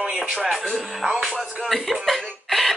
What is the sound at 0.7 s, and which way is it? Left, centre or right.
Music, centre.